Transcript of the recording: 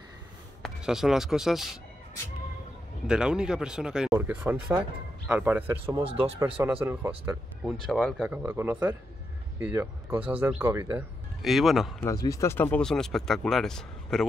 Esas son las cosas de la única persona que hay. Porque, fun fact, al parecer somos dos personas en el hostel. Un chaval que acabo de conocer y yo. Cosas del COVID, ¿eh? Y bueno, las vistas tampoco son espectaculares, pero